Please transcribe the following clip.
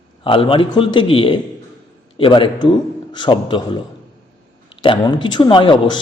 আলমারি খুলতে গিয়ে এবার একটু শব্দ হলো, তেমন কিছু নয় অবশ্য।